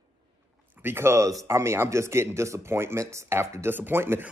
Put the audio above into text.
Because, I mean, I'm just getting disappointments after disappointment.